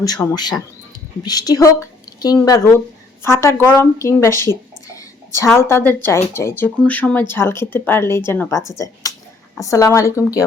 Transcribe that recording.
সমস্যা। বৃষ্টি হোক কিংবা রোদ, ফাটা গরম কিংবা শীত, ঝাল তাদের চাই চাই। যে কোনো সময় ঝাল খেতে পারলেই যেন বাঁচা যায়। আসসালামু আলাইকুম, কি।